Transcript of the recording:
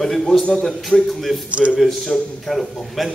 But it was not a trick lift where there's certain kind of momentum.